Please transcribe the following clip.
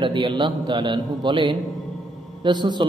রাদিয়াল্লাহু তাআলা আনহু বলেন, রাসূল।